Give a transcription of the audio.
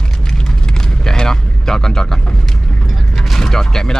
แกะให้เนาะจอดก่อนจอดก่อน มันจอดแกะไม่ได้